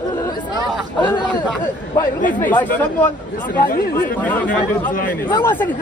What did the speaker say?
By someone. Wait 1 second.